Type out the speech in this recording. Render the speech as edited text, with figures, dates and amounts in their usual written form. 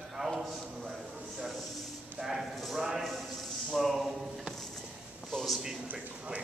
Out on the right foot, step back to the right, slow, close feet, quick, quick.